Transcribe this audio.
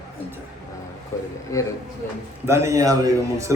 ಅಂಚ. ಕೋರಿದ ಏರು? ದಾನಿ ಯಾರು?